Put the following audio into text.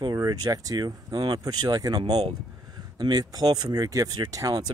People will reject you. They only want to put you like in a mold. Let me pull from your gifts, your talents.